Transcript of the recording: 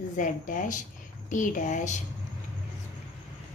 Z dash T dash.